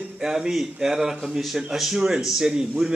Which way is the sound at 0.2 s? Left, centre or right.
Centre.